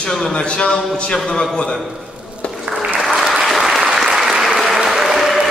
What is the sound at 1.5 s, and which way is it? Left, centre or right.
Speech, centre.